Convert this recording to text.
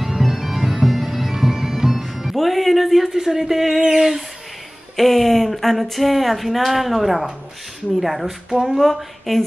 Buenos días, tesoretes. Anoche al final no grabamos. Mirad, os pongo en